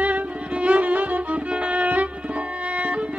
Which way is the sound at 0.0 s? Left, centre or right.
Right.